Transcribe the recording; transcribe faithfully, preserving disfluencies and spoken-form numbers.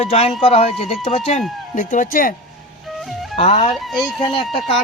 Join করা হয়েছে, দেখতে পাচ্ছেন? দেখতে পাচ্ছেন? আর এইখানে একটা কাঠ।